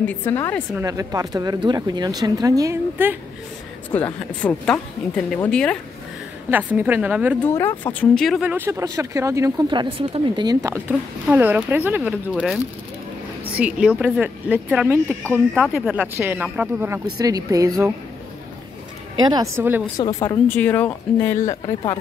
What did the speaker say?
Condizionare, sono nel reparto verdura, quindi non c'entra niente. Scusa, frutta, intendevo dire. Adesso mi prendo la verdura, faccio un giro veloce, però cercherò di non comprare assolutamente nient'altro. Allora, ho preso le verdure. Sì, le ho prese letteralmente contate per la cena, proprio per una questione di peso. E adesso volevo solo fare un giro nel reparto.